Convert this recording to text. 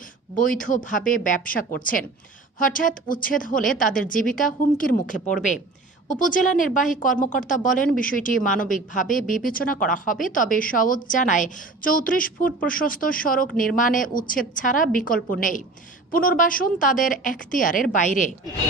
বৈধভাবে ব্যবসা করছেন। হঠাৎ উচ্ছেদ হলে তাদের জীবিকা হুমকির মুখে পড়বে। উপজেলা নির্বাহী কর্মকর্তা বলেন, বিষয়টি মানবিকভাবে বিবেচনা করা হবে। তবে সওজ জানায়, 34 ফুট প্রশস্ত সড়ক নির্মাণে উচ্ছেদ ছাড়া বিকল্প নেই। পুনর্বাসন তাদের এখতিয়ারের বাইরে।